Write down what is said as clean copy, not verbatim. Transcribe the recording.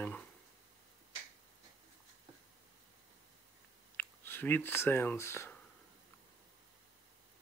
Sweet Sense.